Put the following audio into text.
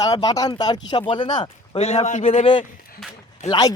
তার বাটন, তার কি সব বলে না, ওই সব টিপে দেবে, লাইক।